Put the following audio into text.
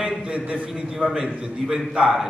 E definitivamente diventare.